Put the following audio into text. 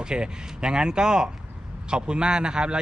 เค อย่างนั้นก็ ขอบคุณมากนะครับแล้ว